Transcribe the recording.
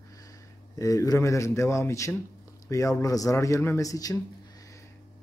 Üremelerin devamı için ve yavrulara zarar gelmemesi için.